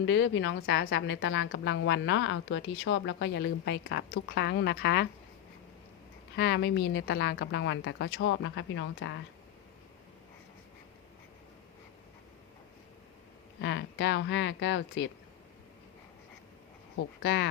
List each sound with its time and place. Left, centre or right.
0.0 s a woman's voice: left
6.3 s a woman's voice: left
13.6 s a woman's voice: left
17.2 s a woman's voice: left